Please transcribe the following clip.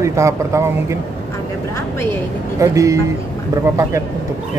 Di tahap pertama mungkin ada berapa ya ini? Di berapa paket untuk?